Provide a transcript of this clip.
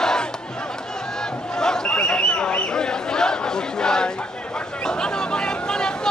স্বেচ্ছাসেবক দল।